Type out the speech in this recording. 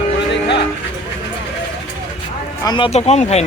আমরা তো কম খাই।